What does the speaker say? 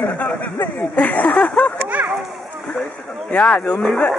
Nee. Ja, hij wil nu wel.